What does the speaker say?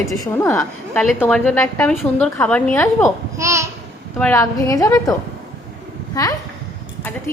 শোনো না, তাহলে তোমার জন্য একটা আমি সুন্দর খাবার নিয়ে আসবো। হ্যাঁ। তোমার রাগ ভেঙে যাবে তো? হ্যাঁ, আচ্ছা ঠিক।